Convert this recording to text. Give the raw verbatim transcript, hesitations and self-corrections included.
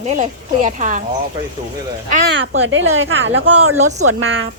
ได้เลยเคลียร์ทาง อ๋อไปสูงได้เลย อ่า เปิดได้เลยค่ะ แล้วก็รถสวนมา